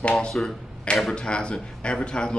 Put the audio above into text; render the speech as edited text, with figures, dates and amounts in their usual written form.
Sponsor, advertising.